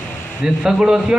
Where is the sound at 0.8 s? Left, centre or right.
Centre.